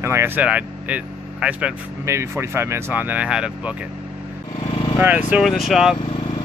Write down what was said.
And like I said, I spent maybe 45 minutes on, then I had to book it. All right, so we're in the shop.